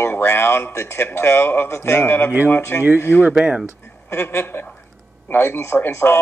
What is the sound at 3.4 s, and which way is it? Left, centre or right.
Speech, centre.